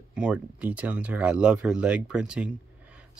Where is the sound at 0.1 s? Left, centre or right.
Centre.